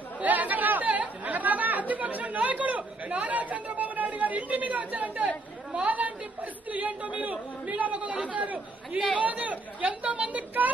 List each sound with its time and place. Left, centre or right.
0.2 s chatter: right
5.9 s a woman's voice: right